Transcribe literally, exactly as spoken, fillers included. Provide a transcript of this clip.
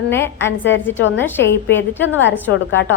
അനുസരിച്ചിട്ട് ഒന്ന് ഷേപ്പ് ചെയ്തിട്ട് ഒന്ന് വരച്ചു കൊടുക്കുക കേട്ടോ.